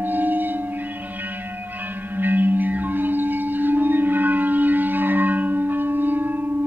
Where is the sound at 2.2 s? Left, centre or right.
Right.